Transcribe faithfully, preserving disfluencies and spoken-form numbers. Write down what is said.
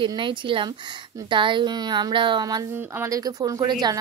চেন্নাই ছিলাম, তাই আমরা আমাদেরকে ফোন করে জানা।